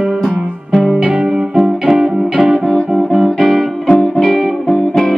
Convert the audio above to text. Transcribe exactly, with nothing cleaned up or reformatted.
(no speech)